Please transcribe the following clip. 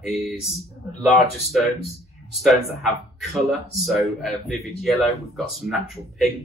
Is larger stones, stones that have colour, so vivid yellow, we've got some natural pink.